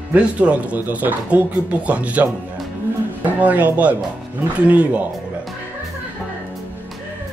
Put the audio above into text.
レストランとかで出されたら高級っぽく感じちゃうもんね。これはやばいわ。本当にいいわ、これ。